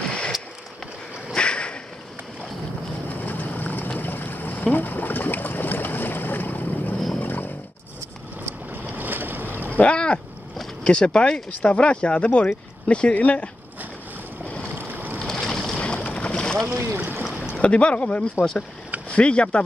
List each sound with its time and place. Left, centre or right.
1.3 s whip: centre
3.2 s vehicle: left
4.0 s boat: left
7.2 s a sound: left
8.9 s boat: right
9.8 s a sound: left
10.8 s speech: centre
14.8 s boat: right
15.1 s boat: centre
15.8 s boat: left
16.6 s boat: right
17.6 s speech: left